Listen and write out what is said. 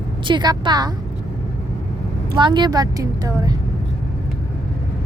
ಚಿಕ್ಕಪ್ಪ ವಾಂಗಿಬಾತ್ ತಿಂತವ್ರೆ.